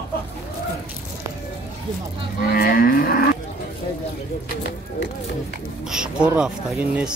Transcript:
Қушқор рафтагӣ нест.